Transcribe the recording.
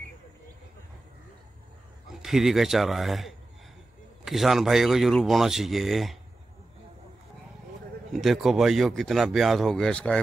Free का चारा है, किसान भाइयों को जरूर बोना चाहिए। देखो भाइयों कितना ब्याज हो गया इसका।